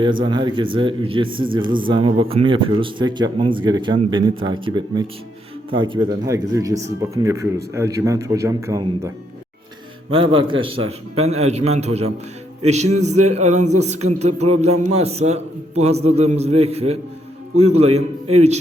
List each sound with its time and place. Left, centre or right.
0.0 s speech: centre